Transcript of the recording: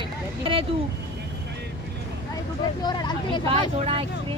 अरे तू भाई थोड़ा.